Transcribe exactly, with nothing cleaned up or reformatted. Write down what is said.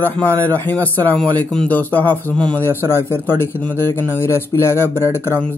रहमान रहीम। अस्सलाम वालेकुम दोस्तों, हाफिज़ मोहम्मद यासर आज फिर ਤੁਹਾਡੀ ਖਿਦਮਤ ਵਿੱਚ ਇੱਕ ਨਵੀਂ ਰੈਸਪੀ ਲੈ ਕੇ ਬ੍ਰੈਡ ਕਰਮਸ।